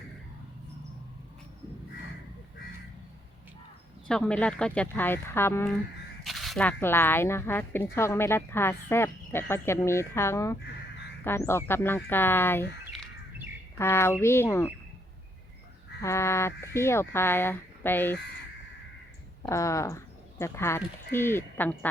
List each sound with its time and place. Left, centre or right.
4.1 s speech: centre
13.7 s speech: centre
16.0 s speech: centre
19.4 s speech: centre